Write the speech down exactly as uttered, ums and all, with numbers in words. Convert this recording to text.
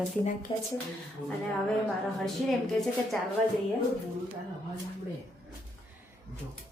ઘસી નાખ્યા છે અને હવે મારો હર્ષિલ એમ કહે છે કે ચાલવા જઈએ. અવાજ સાંભળે. જો.